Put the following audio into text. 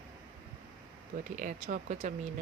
ตัวที่แอดชอบก็จะมี